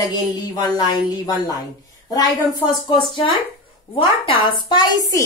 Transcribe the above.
Again, leave one line, leave one line. Write on first question. What are spices?